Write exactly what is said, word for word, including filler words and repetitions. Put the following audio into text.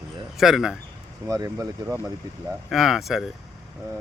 சரிண்ணே. சுமார் எண்பது லட்ச ரூபா மதிப்பீட்டில். ஆ சரி.